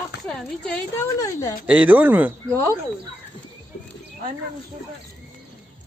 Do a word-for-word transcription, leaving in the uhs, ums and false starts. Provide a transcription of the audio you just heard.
Sen hiç iyi değil öyle. İyi değil mi? Yok. Annem şurada.